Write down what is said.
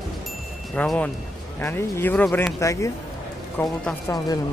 Ravon, ya'ni Yevro brenddagi Cobalt avtomobilimiz.